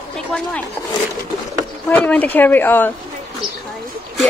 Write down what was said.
Take one more. Why you want to carry all? Because You